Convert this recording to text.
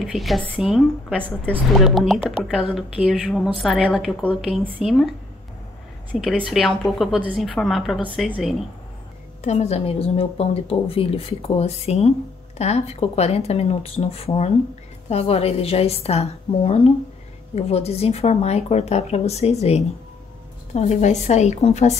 Ele fica assim, com essa textura bonita por causa do queijo mussarela que eu coloquei em cima. Assim que ele esfriar um pouco, eu vou desenformar para vocês verem. Então, meus amigos, o meu pão de polvilho ficou assim, tá? Ficou 40 minutos no forno. Então, agora ele já está morno. Eu vou desenformar e cortar para vocês verem. Então, ele vai sair com facilidade.